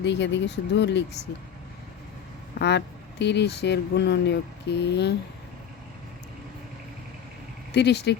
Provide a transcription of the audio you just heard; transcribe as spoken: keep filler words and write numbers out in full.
দেখে দেখে শুধু লিখছি। আর তিরিশের গুণনীয়ক কি? তিরিশটা।